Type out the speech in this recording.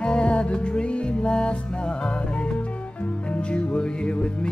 Had a dream last night, and you were here with me.